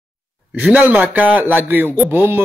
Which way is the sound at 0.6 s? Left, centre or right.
Centre.